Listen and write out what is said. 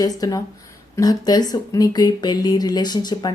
చేస్తున్నావు? నాకు తెలుసు నీకు ఈ పెళ్ళి, రిలేషన్షిప్.